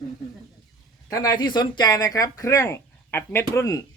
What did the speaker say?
ท่านใดที่สนใจนะครับ เครื่องอัดเม็ดรุ่น